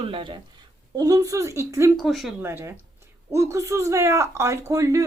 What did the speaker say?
Olumsuz iklim koşulları, uykusuz veya alkollü.